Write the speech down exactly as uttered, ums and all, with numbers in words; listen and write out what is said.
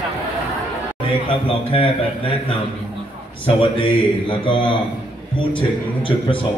นี่ครับเราแค่แบบแนะนำสวัสดี แล้วก็พูดถึงจุดประสงค์